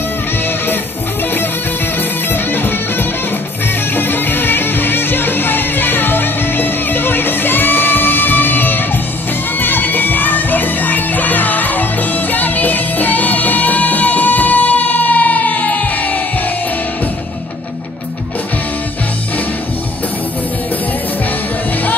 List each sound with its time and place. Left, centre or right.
2.3 s music: left